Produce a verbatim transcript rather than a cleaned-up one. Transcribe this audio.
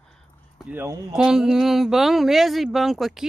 E é um, Com um banco, mesa e banco aqui.